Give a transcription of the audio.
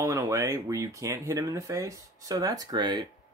In a way where you can't hit him in the face, so that's great.